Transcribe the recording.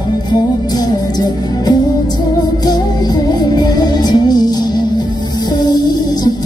พบเธอจะกอดเธอไว้ให้นานเท่าไร